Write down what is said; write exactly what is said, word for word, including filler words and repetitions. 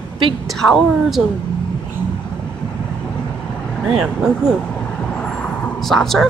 Big towers of... I have no clue. Saucers?